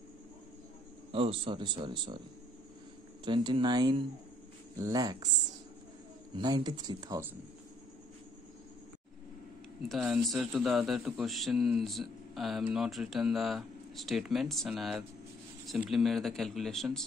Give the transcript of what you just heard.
Oh, sorry, 29,93,000. The answer to the other two questions, I have not written the statements and I have simply made the calculations.